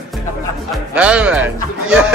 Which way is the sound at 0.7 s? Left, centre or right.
Centre.